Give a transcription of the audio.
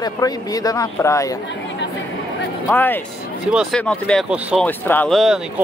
É proibida na praia. Mas se você não tiver com o som estralando,